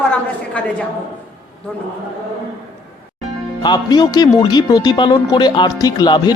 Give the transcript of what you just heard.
আমরা সেখানে যাব। ধন্যবাদ। আপনিও কি মুরগি প্রতিপালন করে আর্থিক লাভের?